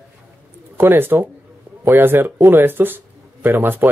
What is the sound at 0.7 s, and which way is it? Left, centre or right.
A woman's voice, right.